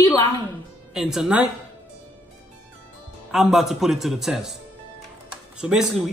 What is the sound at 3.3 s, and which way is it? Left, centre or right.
Speech, centre.